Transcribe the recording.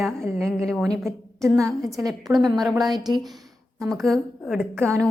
അല്ലെങ്കിൽ ഓന് പറ്റുന്ന വെച്ചാൽ എപ്പോഴും മെമ്മറബിളായിട്ട് നമുക്ക് എടുക്കാനും.